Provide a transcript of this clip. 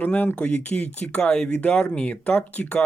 Стерненко, який тікає від армії, так тікає.